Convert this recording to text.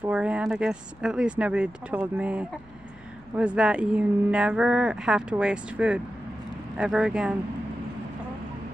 Beforehand, I guess, at least nobody told me, was that you never have to waste food ever again.